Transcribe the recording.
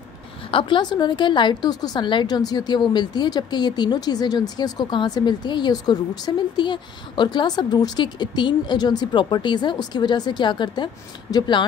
अब क्लास उन्होंने कहा लाइट तो उसको सनलाइट जो सी होती है वो मिलती है, जबकि ये तीनों चीज़ें जो सी हैं उसको कहाँ से मिलती हैं, ये उसको रूट से मिलती हैं। और क्लास अब रूट्स की तीन जो सी प्रॉपर्टीज़ हैं उसकी वजह से क्या करते हैं, जो प्लांट।